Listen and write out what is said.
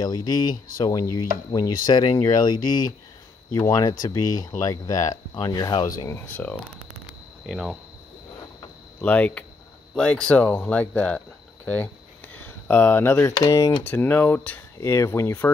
LED. So when you set in your LED, you want it to be like that on your housing. So, you know, like so, like that. Okay. Another thing to note, if when you first